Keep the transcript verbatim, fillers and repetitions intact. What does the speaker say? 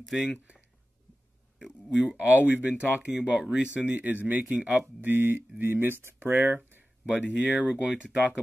Thing. We all we've been talking about recently is making up the the missed prayer, but here we're going to talk.